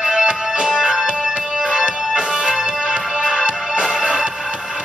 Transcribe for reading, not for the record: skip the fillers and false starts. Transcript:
(no speech)